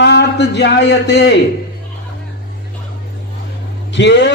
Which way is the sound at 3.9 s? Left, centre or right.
Left.